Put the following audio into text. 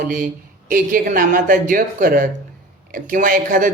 एक एक नामाचा जप करत किंवा एखादं.